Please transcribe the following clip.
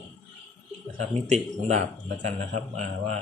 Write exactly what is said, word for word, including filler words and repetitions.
นะครับ มิติของดาบแล้วกันนะครับว่า